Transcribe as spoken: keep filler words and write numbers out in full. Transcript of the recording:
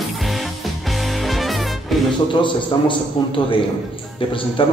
Y nosotros estamos a punto de, de presentar.